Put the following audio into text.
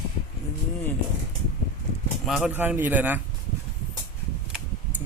นี่ มาค่อนข้างดีเลยนะ